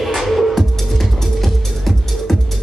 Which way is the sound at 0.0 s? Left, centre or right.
Centre.